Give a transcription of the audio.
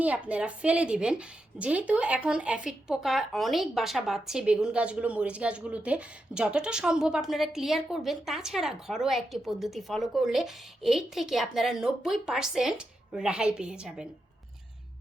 আপনারা ফেলে দিবেন। যেহেতু এখন অ্যাফিড পোকা অনেক বাসা বাঁধছে বেগুন গাছগুলো, মরিচ গাছগুলোতে, যতটা সম্ভব আপনারা ক্লিয়ার করবেন। তাছাড়া ঘরোয়া একটি পদ্ধতি ফলো করলে এর থেকে আপনারা 90% রেহাই পেয়ে যাবেন।